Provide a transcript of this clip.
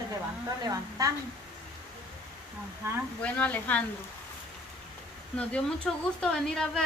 Se levantó levantando. Ajá. Bueno, Alejandro, nos dio mucho gusto venir a ver.